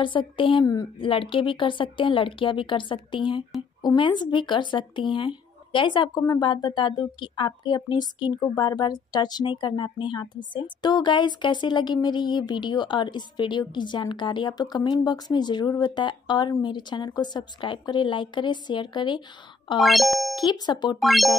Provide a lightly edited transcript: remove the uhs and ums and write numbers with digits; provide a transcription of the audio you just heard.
कर सकते हैं, लड़के भी कर सकते हैं, लड़कियां भी कर सकती हैं, वुमेन्स भी कर सकती हैं। गाइस आपको मैं बात बता दूं कि आपके अपनी स्किन को बार बार टच नहीं करना अपने हाथों से। तो गाइस कैसी लगी मेरी ये वीडियो और इस वीडियो की जानकारी आप लोग कमेंट बॉक्स में ज़रूर बताएं और मेरे चैनल को सब्सक्राइब करें, लाइक करें, शेयर करें और कीप सपोर्ट मी।